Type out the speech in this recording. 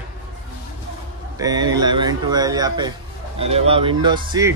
10, 11, 12 यहाँ पे। अरे वाह, विंडो सीट।